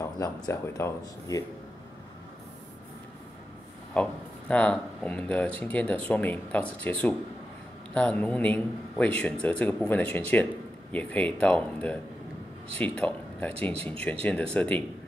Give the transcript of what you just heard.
好，让我们再回到首页。好，那我们的今天的说明到此结束。那如您未选择这个部分的权限，也可以到我们的系统来进行权限的设定。